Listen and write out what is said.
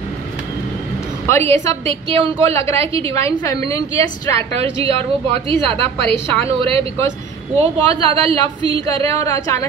और ये सब देख के उनको लग रहा है कि डिवाइन फेमिनिन की है स्ट्रैटर्जी, और वो बहुत ही ज़्यादा परेशान हो रहे हैं because वो बहुत ज़्यादा लव फील कर रहे हैं और अचानक।